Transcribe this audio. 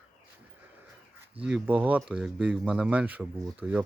Їх багато, якби їх в мене менше було, то я б.